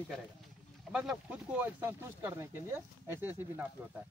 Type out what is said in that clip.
करेगा, मतलब खुद को एक संतुष्ट करने के लिए ऐसे ऐसे भी नापी होता है।